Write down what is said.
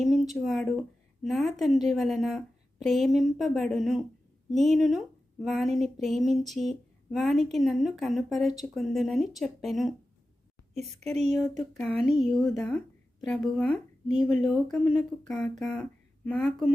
ప్రేమించువాడు నా తండ్రి వలన ప్రేమింపబడును. నేనును వానిని ప్రేమించి వానికి నన్ను కనుపరచుకొందునని చెప్పెను. ఇస్కరియోతు కాని యూదా, ప్రభువా, నీవు లోకమునకు కాక మాకు.